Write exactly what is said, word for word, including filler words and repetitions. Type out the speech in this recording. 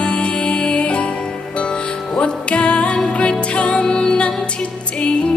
ว่าการกระทำนั้นที่จริง